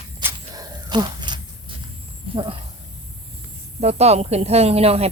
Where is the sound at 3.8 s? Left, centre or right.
Right.